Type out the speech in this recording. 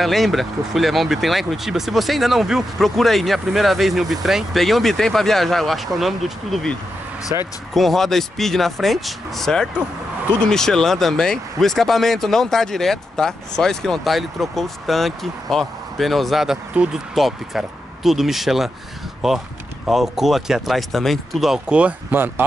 Lembra que eu fui levar um bitrem lá em Curitiba? Se você ainda não viu, procura aí, minha primeira vez em um bitrem. Peguei um bitrem pra viajar, eu acho que é o nome do título do vídeo, certo? Com roda speed na frente, certo? Tudo Michelin também. O escapamento não tá direto, tá? Só isso que não tá, ele trocou os tanques. Ó, pneusada, tudo top, cara. Tudo Michelin. Ó, a Alcoa aqui atrás também, tudo Alcoa. Mano,